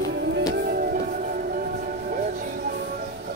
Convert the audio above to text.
(no speech)